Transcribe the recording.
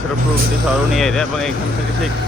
প্রকৃতি স্মরণীয় এরিয়া এবং এখান থেকে সেই।